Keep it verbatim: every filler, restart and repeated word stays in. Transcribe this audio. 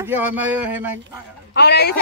Dios me, me, Ahora dice.